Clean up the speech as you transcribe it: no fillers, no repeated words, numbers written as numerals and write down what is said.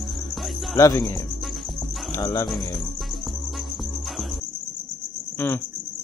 Loving him. I loving him.